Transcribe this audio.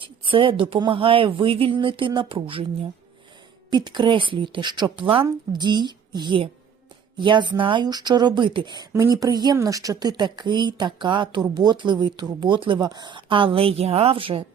Це допомагає вивільнити напруження. Підкреслюйте, що план дій є. Я знаю, що робити. Мені приємно, що ти такий, така, турботливий, турботлива, але я вже